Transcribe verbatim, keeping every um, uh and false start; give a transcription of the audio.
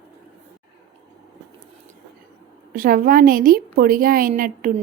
రవ్వ అనేది పొడిగా అయినట్టు.